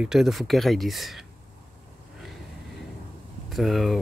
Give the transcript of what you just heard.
এটা তো ফুকে খাই দিছে। তো।